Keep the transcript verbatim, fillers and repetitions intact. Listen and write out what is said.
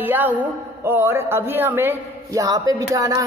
लिया हूँ और अभी हमें यहाँ पे बिठाना।